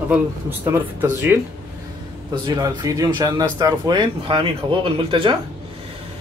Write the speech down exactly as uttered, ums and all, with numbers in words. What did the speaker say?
أظل مستمر في التسجيل، تسجيل على الفيديو مشان الناس تعرف وين محامين حقوق الملتجأ.